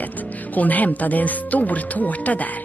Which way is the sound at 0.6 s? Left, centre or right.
Left.